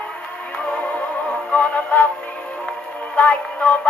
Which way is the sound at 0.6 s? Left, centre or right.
Centre.